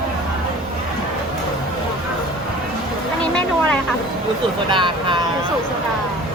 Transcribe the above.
อันนี้เมนูอะไรคะ ยูสุโซดาค่ะ ยูสุโซดา